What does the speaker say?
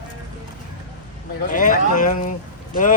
เอ๊ะ หนึ่ง